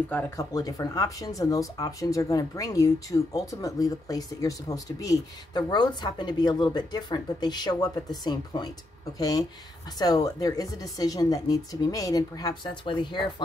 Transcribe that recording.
Got a couple of different options, and those options are going to bring you to ultimately the place that you're supposed to be. The roads happen to be a little bit different, but they show up at the same point, okay? So there is a decision that needs to be made, and perhaps that's why the Hierophant